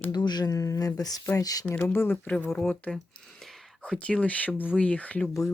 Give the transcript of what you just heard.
Дуже небезпечні, робили привороти, хотіли, щоб ви їх любили.